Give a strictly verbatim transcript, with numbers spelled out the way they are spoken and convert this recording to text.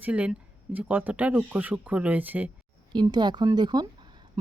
ছিলেন যে কতটা রুক্ষ সূক্ষ্ম রয়েছে, কিন্তু এখন দেখুন।